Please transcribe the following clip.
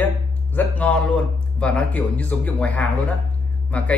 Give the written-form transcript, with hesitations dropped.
Rất ngon luôn và nó kiểu như giống như ngoài hàng luôn á. Mà cái.